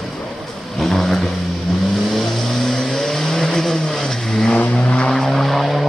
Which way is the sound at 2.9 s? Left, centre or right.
Centre.